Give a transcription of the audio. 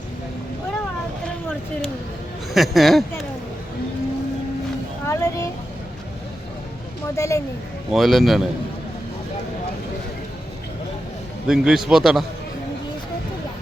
ഇവിടെ മാത്രം കുറച്ചൊരു ആളൊരു മുതൽ തന്നെ. മുതൽ തന്നെയാണ്. ഇത് ഇംഗ്ലീഷ് പോത്താടാ. ഇംഗ്ലീഷ്.